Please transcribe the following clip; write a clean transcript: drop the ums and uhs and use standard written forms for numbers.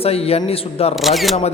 यांनी सुद्धा राजीनामा.